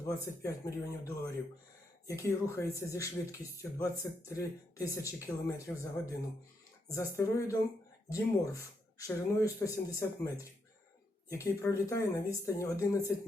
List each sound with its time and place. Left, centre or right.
0.0 s speech: centre
9.0 s speech: centre